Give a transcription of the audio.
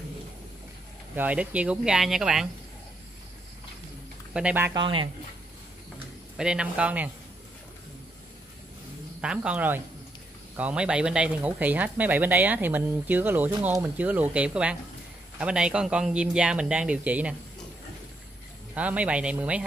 Rồi đứt dây gúng ra nha các bạn. Bên đây 3 con nè, bên đây 5 con nè, 8 con rồi. Còn mấy bầy bên đây thì ngủ khì hết. Mấy bầy bên đây á, thì mình chưa có lùa xuống ngô, mình chưa có lùa kịp các bạn. Ở bên đây có một con viêm da mình đang điều trị nè. Đó, mấy bầy này mười mấy.